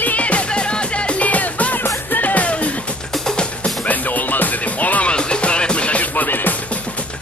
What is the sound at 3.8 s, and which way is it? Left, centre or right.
Music, left.